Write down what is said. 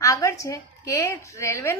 આગળ છે કે રેલવેનું.